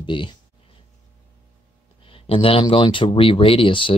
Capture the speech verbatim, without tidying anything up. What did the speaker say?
Be. And then I'm going to re-radius it.